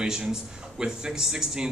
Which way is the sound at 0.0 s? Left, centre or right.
Centre.